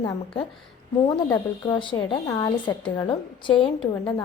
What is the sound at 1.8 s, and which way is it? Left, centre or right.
A woman's voice, centre.